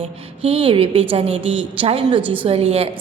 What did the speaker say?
ဟင်းရည်တွေပေကျံနေသည့်ဂျိုက်လွတ်ကြီးဆွဲလျက်။